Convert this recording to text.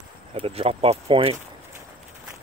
At the drop-off point.